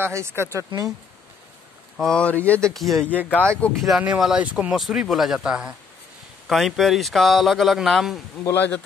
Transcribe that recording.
है इसका चटनी। और ये देखिए, ये गाय को खिलाने वाला, इसको मसूरी बोला जाता है। कहीं पर इसका अलग अलग नाम बोला जाता।